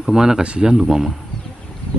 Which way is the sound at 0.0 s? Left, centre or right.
Right.